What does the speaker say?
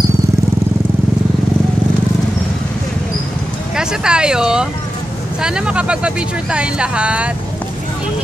Kasi tayo, sana makapagpa-picture tayong lahat.